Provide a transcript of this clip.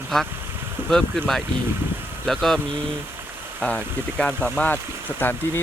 พักเพิ่มขึ้นมาอีก แล้วก็มี กิจการสามารถสถานที่นี้